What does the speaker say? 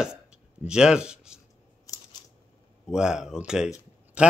Just wow, okay.